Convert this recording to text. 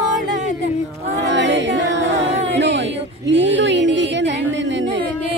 ಇಂದು ಇಂದಿಗೆ ನೆನ್ನೆ ನೆನ್ನೆಗೆ.